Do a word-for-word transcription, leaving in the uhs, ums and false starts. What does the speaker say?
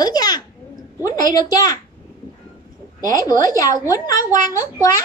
Chưa? Quýnh này được chưa? Để bữa giờ quýnh nói quan ức quá.